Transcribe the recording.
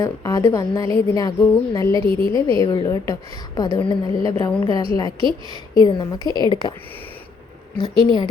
അത് വന്നാലേ ഇതിനകവും നല്ല രീതിയിൽ വേവുള്ളൂ കേട്ടോ. അപ്പോൾ അതുകൊണ്ട് നല്ല ബ്രൗൺ കളറിലാക്കി ഇത് നമുക്ക് എടുക്കാം. ഇനി.